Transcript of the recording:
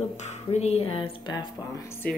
A pretty ass bath bomb. Seriously.